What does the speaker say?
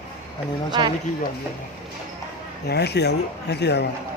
อันนี้เราใช้วิธีหยอดเหรียญนะ เดี๋ยวให้เสียก่อน